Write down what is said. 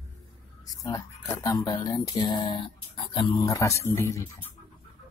Setelah kita tambal lem, dia akan mengeras sendiri.